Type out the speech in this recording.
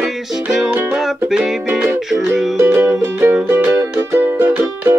Still my baby true.